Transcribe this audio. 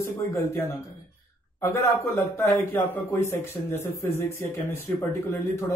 से कोई गलतियां ना करें। अगर आपको लगता है कि आपका कोई सेक्शन जैसे फिजिक्स या केमिस्ट्री पर्टिकुलरली थोड़ा